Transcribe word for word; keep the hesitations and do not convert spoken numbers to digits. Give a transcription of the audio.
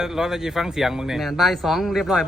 รอจะฟังเสียงมึงเนี่ย แม่นบ่ายสองเรียบร้อย